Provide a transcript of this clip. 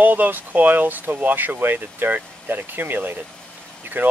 All those coils to wash away the dirt that accumulated. You can